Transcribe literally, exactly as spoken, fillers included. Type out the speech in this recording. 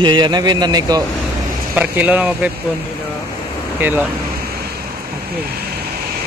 Biayanya pinten niku? Per kilo napa pripun? Kilo. Kilo. Oke.